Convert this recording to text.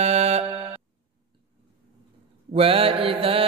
وإذا.